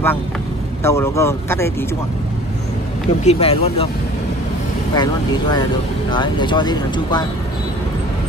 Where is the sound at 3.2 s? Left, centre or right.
Left.